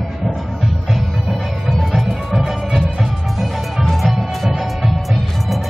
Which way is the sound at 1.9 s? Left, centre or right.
Centre.